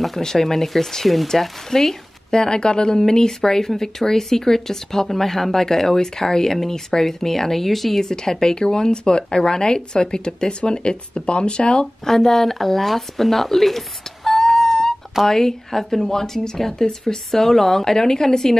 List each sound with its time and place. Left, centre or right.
0.2 s speech: centre
1.0 s speech: centre
1.7 s speech: centre
8.0 s speech: left
11.8 s speech: centre